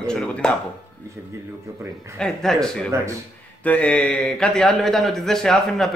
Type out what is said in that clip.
Ξέρω εγώ τι να πω. Είχε βγει λίγο πιο πριν. Εντάξει, ρε παιδί. Κάτι άλλο ήταν ότι δεν σε άφηνε να